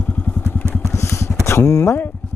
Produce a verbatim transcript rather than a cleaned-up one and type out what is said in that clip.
정말?